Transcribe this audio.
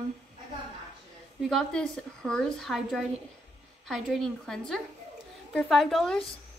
We got this Hers hydrating cleanser for $5.